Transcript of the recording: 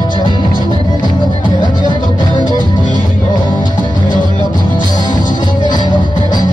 Quédate a tocar conmigo, pero la pucha.